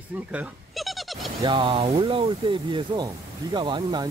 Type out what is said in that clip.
있으니까요. 야, 올라올 때에 비해서 비가 많이 많이.